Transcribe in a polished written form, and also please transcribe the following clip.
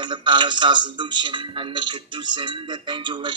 The palace our solution. I live the deuce in that angel.